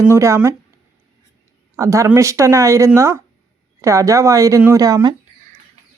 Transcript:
രാമൻ. ധർമ്മിഷ്ഠനായിരുന്ന രാജാവായിരുന്നു രാമൻ.